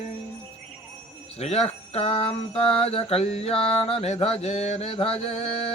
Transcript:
శ్రియః కాంతాయ కళ్యాణ నిధయే నిధయే.